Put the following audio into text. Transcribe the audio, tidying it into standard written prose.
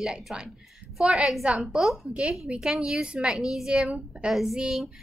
Electron. For example, okay, we can use magnesium, zinc.